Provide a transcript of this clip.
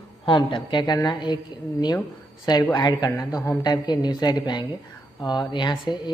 Home tab क्या करना है, एक न्यू स्लाइड को ऐड करना है। तो होम टैब के न्यू स्लाइड पे आएंगे और यहाँ से।